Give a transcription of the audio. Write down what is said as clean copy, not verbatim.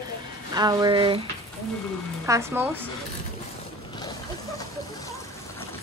Our cosmos.